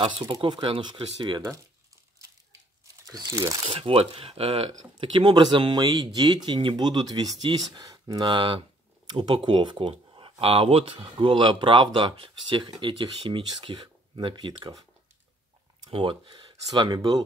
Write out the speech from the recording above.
А с упаковкой оно же красивее, да? Красивее. Вот. Таким образом, мои дети не будут вестись на упаковку. А вот голая правда всех этих химических напитков. Вот. С вами был